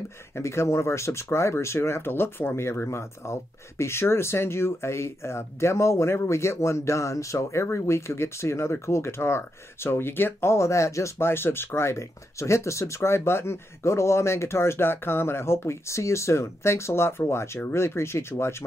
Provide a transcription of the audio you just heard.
and become one of our subscribers so you don't have to look for me every month. I'll be sure to send you a demo whenever we get one done, so every week you'll get to see another cool guitar. So you get all of that just by subscribing. So hit the subscribe button, go to lawmanguitars.com, and I hope we see you soon. Thanks a lot for watching. I really appreciate you watching.